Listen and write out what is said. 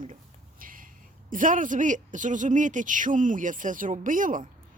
Зараз ви зрозумієте, чому я це зробила.